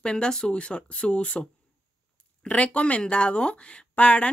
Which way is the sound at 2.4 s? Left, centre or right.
Left.